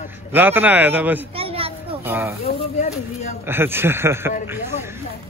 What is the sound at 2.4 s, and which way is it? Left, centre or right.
Speech, centre.